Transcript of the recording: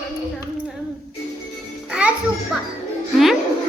Super.